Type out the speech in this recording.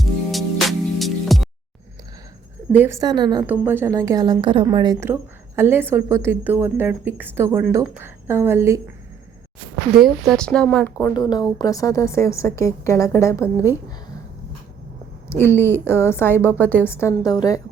ದೇವಸ್ಥಾನನ ತುಂಬ ಚೆನ್ನಾಗಿ ಅಲಂಕಾರ ಮಾಡಿದರು. ಅಲ್ಲೇ ಸ್ವಲ್ಪ ಹೊತ್ತಿದ್ದು ಒಂದೆರಡು ಪಿಕ್ಸ್ ತೊಗೊಂಡು ನಾವಲ್ಲಿ ದೇವ್ರ ದರ್ಶನ ಮಾಡಿಕೊಂಡು ನಾವು ಪ್ರಸಾದ ಸೇವಿಸೋಕ್ಕೆ ಕೆಳಗಡೆ ಬಂದ್ವಿ. ಇಲ್ಲಿ ಸಾಯಿಬಾಬಾ ದೇವಸ್ಥಾನದವರೇ.